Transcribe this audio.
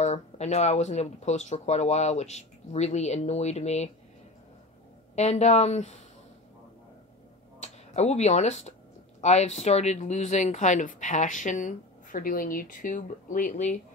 I know I wasn't able to post for quite a while, which really annoyed me. And, I will be honest, I have started losing kind of passion for doing YouTube lately.